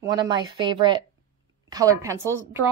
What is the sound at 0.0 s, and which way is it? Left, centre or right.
A woman's voice, centre.